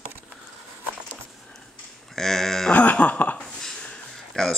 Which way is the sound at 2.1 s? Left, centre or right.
Centre.